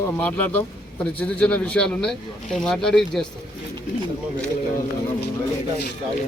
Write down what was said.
మాట్లాడతాం. కొన్ని చిన్న చిన్న విషయాలు ఉన్నాయి, మేము మాట్లాడి ఇది చేస్తాం.